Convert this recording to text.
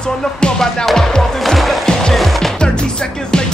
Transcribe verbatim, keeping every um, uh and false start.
On the floor by now I crawled into the kitchen. thirty seconds later.